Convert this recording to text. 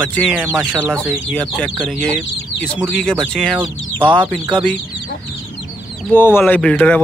बच्चे हैं माशाल्लाह से, ये आप चेक करें, ये इस मुर्गी के बच्चे हैं और बाप इनका भी वो वाला ही ब्रीडर है। वो।